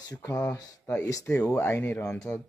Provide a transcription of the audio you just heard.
सुख त यस्तै हो, आइ नै रहन्छ।